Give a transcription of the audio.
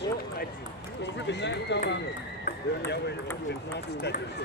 1. Я выиграл 15-11.